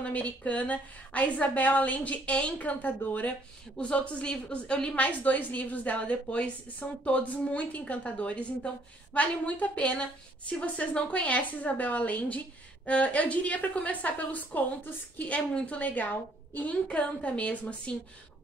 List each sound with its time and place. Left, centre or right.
0.0 s a woman's voice: left
3.7 s a woman's voice: left
4.9 s a woman's voice: left